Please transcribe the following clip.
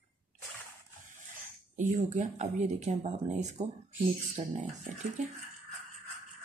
ये हो गया। अब ये देखें, अब आपने इसको मिक्स करना है इससे, ठीक है।